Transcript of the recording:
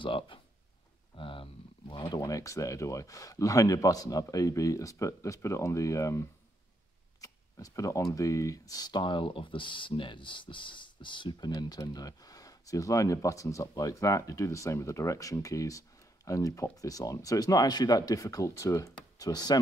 Up. Well, I don't want X there, do I? Line your button up, A, B. Let's put it on the style of the SNES, the Super Nintendo. So you line your buttons up like that. You do the same with the direction keys, and you pop this on. So it's not actually that difficult to assemble.